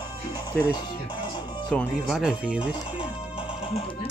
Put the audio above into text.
Selecione várias vezes.